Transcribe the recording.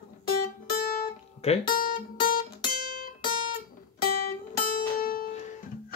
Ok.